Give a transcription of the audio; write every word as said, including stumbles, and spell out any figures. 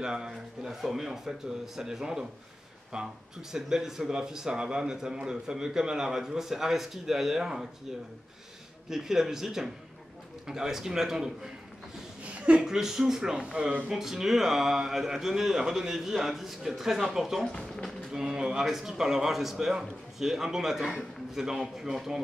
a, qu'elle a formé en fait euh, sa légende. Enfin, toute cette belle discographie Saravah, notamment le fameux Comme à la radio, c'est Areski derrière qui, euh, qui écrit la musique. Donc Areski, nous l'attendons. Donc le souffle euh, continue à, à, donner, à redonner vie à un disque très important dont Areski parlera, j'espère, qui est Un beau matin. Vous avez pu entendre.